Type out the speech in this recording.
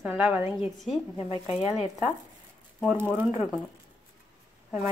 நல்லா வதங்கிடுச்சு. நம்ம கையால் எடுத்தால் மொறு மொறுன்னு இருக்கணும். அது மாதிரி.